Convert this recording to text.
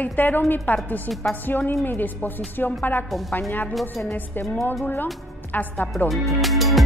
Reitero mi participación y mi disposición para acompañarlos en este módulo. Hasta pronto.